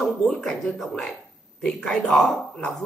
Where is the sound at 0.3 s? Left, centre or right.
Centre.